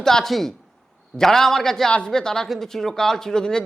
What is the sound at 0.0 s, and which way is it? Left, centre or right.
Speech, centre.